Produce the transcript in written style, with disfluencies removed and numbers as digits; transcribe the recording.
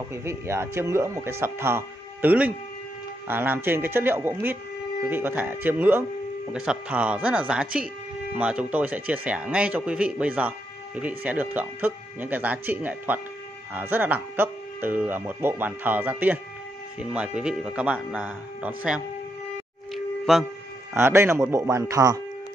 Quý vị chiêm ngưỡng một cái sập thờ tứ linh làm trên cái chất liệu gỗ mít. Quý vị có thể chiêm ngưỡng một cái sập thờ rất là giá trị mà chúng tôi sẽ chia sẻ ngay cho quý vị bây giờ. Quý vị sẽ được thưởng thức những cái giá trị nghệ thuật rất là đẳng cấp từ một bộ bàn thờ gia tiên. Xin mời quý vị và các bạn đón xem. Vâng, đây là một bộ bàn thờ.